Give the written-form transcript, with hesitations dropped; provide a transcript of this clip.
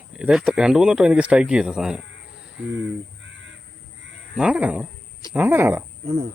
ഇത് 2-3 വട്ടം എനിക്ക് സ്ട്രൈക്ക് ചെയ്ത സാധനം. നാടനാണോ? നാടനാടാ.